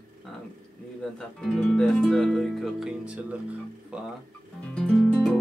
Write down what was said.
Nirden tapyldy bu dertler, öýke, kynçylyk, fa.